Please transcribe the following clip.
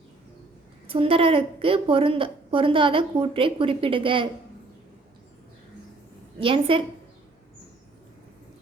சுந்தரருக்கு பொருந்தாத கூற்றை குறிப்பிடுக. ஆன்சர்.